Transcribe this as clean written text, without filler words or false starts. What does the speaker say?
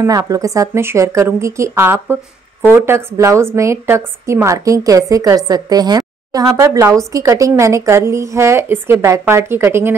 मैं आप लोग के साथ में शेयर करूंगी कि आप 4 टक्स ब्लाउज में टक्स की मार्किंग कैसे कर सकते हैं। यहाँ पर ब्लाउज की कटिंग मैंने कर ली है, इसके बैक पार्ट की कटिंग एंड।